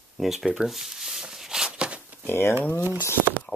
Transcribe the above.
Newspaper. And a